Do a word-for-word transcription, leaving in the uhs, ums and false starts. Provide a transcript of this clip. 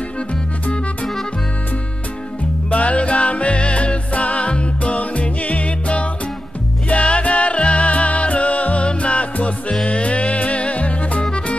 Válgame el santo niñito, y agarraron a José.